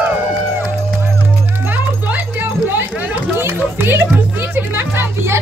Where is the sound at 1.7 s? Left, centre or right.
Right.